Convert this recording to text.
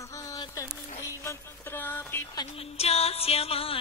दन्धिवक्त्रापि पञ्चास्यमानः।